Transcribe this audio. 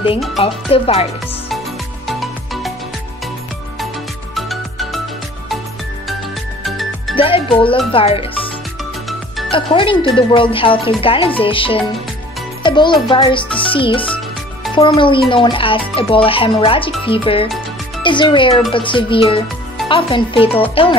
Of the virus. The Ebola virus. According to the World Health Organization, Ebola virus disease, formerly known as Ebola hemorrhagic fever, is a rare but severe, often fatal illness.